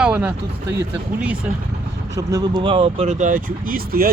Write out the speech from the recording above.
Вона тут стоїть, це куліси, щоб не вибивало передачу, і стоять.